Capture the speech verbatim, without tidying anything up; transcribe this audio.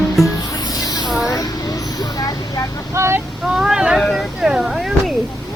Hi. Oh, hi, nice to meet you. Ayumi.